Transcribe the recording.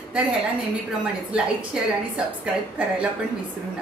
तर ह्याला नेहमीप्रमाणेच लाईक, शेअर आणि सबस्क्राईब करायला पण विसरू नका.